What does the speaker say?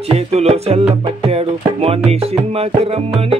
చేతిలో సెల్ల పట్టాడు, మార్నింగ్ సినిమాకి రమ్మని.